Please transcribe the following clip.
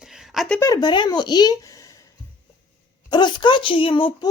А тепер беремо і розкачуємо по